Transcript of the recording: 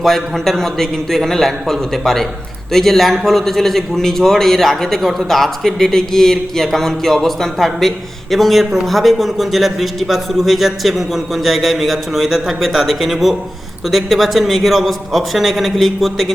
কয়েক ঘন্টার মধ্যে কিন্তু এখানে ল্যান্ডফল হতে পারে। তো এই যে ল্যান্ডফল হতে চলেছে ঘূর্ণিঝড়, এর আগে থেকে অর্থাৎ আজকের ডেটে গিয়ে এর কেমন কি অবস্থান থাকবে এবং এর প্রভাবে কোন কোন জেলায় বৃষ্টিপাত শুরু হয়ে যাচ্ছে এবং কোন কোন জায়গায় মেঘাচ্ছন্ন ওয়েদার থাকবে তা দেখে নেব। তো দেখতে পাচ্ছেন মেঘের অপশানে এখানে ক্লিক করতে।